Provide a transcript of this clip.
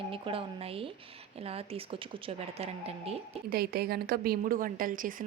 అన్నీ కూడా ఉన్నాయి. ఇలా తీసుకొచ్చి కూర్చోబెడతారంటండి. ఇదైతే గనక భీముడు వంటలు చేసిన.